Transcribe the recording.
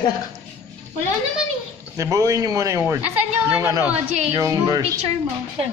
Wala naman eh. Buuin niyo muna yung word. Asan yung ano mo, Jay? Yung verse. Picture mo.